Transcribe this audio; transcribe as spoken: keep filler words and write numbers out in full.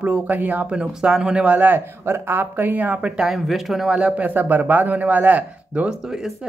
लोगों का ही यहाँ पे नुकसान होने वाला है और आपका ही यहाँ पे टाइम वेस्ट होने वाला है, पैसा बर्बाद होने वाला है। दोस्तों इस